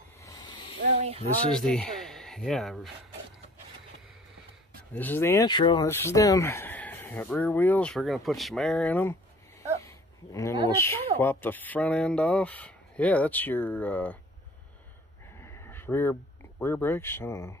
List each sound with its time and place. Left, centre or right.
0.2 s a sound: centre
1.0 s speech: right
1.5 s speech: centre
4.9 s speech: centre
9.8 s a sound: centre
10.7 s speech: centre
15.3 s speech: centre